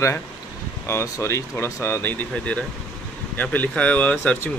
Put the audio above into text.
रहा है, सॉरी थोड़ा सा नहीं दिखाई दे रहा है। यहाँ पे लिखा है सर्चिंग।